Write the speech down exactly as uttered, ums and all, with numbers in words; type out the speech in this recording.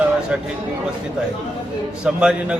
मेळाव्यासाठी उपस्थित आहेत. संभाजीनगर.